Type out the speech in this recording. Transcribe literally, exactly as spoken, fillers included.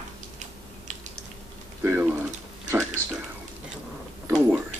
They'll, uh, track us down. Don't worry.